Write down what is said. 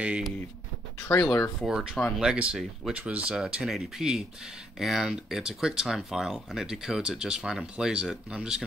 A trailer for Tron Legacy, which was 1080p, and it's a QuickTime file, and it decodes it just fine and plays it. And I'm just going